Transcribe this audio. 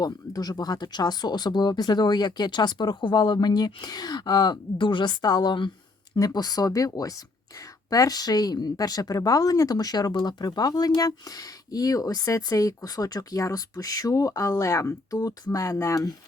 Дуже багато часу, особливо після того, як я час порахувала, мені дуже стало не по собі. Ось. Перше прибавлення, тому що я робила прибавлення, і ось цей кусочок я розпущу, але тут в мене.